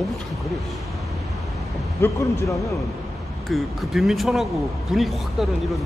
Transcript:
5분 거리야. 몇 걸음 지나면 그 빈민촌하고 분위기 확 다른 이런.